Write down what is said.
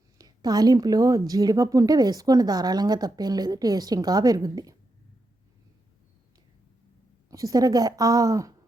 తాలింపులో జీడిపప్పు ఉంటే వేసుకోండి ధారాళంగా, తప్పేం లేదు, టేస్ట్ ఇంకా పెరుగుద్ది. చూసారా, ఆ.